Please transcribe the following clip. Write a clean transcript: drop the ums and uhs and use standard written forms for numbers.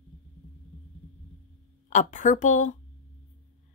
A purple.